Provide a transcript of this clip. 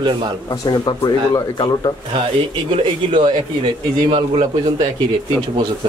মাল। আচ্ছা, তারপর এগুলো, এই কালোটা? হ্যাঁ, এগুলো একই রেট। এই যে মালগুলো পর্যন্ত একই রেট, 375।